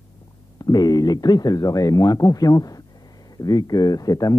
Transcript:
Mes lectrices, elles auraient moins confiance, vu que c'est à